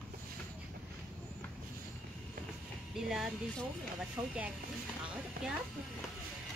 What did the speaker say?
Đi lên đi xuống rồi bịt khẩu trang thở chắc chết.